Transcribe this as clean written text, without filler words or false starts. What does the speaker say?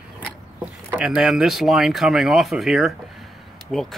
And then this line coming off of here will